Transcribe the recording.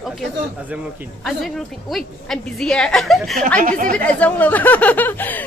Okay. Azeng Lukin. Azeng Lukin. Wait, I'm busy here. I'm busy with Azeng Lukin.